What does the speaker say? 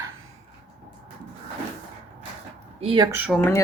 І якщо мені